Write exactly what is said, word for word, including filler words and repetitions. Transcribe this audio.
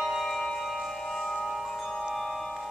(no speech)